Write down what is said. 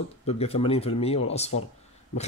بيبقى 80% والأصفر.